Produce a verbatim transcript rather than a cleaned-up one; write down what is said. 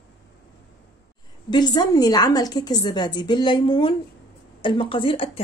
بلزمني لعمل كيك الزبادي بالليمون المقادير التالية.